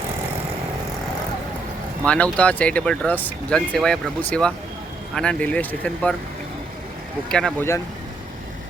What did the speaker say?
માનવતા charitable trust, જન સેવા એ પ્રભુ સેવા. આણંદ રેલવે સ્ટેશન પર ભૂખ્યાના ભોજન.